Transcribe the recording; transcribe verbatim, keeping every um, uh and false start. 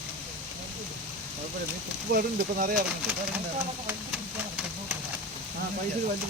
കുഴപ്പമില്ല, നീ പാടുണ്ട്, ഇപ്പൊ നിറയെ ഇറങ്ങുന്നുണ്ട്. ആ പൈസ വണ്ടി.